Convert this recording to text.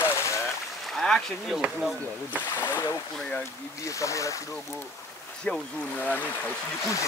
Action nyingi. Angalia huku na yaibie kamera kidogo. Tia huzuni, lalamika, usijikunje.